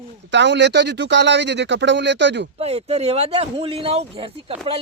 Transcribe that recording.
તા હું લેતો જુ, તું કાલ આવી જજે, કપડા હું લેતો જુ. પણ એ તો રેવા દે, હું લઈને આવું ઘેરથી કપડા.